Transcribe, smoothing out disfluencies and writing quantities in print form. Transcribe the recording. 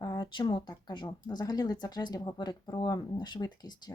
Чому так кажу? Взагалі лицар жезлів говорить про швидкість.